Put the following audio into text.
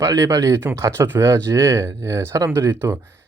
빨리빨리 좀 갖춰줘야지, 예, 사람들이 또.